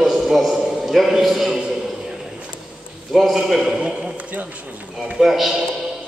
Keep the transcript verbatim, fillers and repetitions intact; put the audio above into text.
Вас два запитання. Я тут сижу запитання. Два запитання. А перше.